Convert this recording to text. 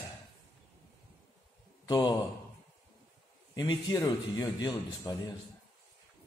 то имитировать ее дело бесполезно.